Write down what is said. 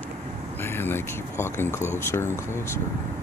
Man, they keep walking closer and closer.